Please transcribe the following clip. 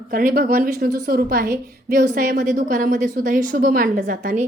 कारण हे भगवान विष्णूचं स्वरूप आहे. व्यवसायामध्ये, दुकानामध्ये सुद्धा हे शुभ मानलं जातं आणि.